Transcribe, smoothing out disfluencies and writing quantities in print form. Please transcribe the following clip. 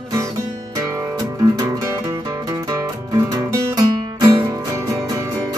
(no speech)